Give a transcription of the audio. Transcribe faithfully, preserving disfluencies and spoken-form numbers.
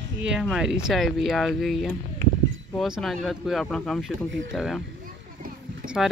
ये हमारी चाय भी आ गई है। बहुत सनाज बाद कोई अपना काम शुरू किया हुआ। सारे।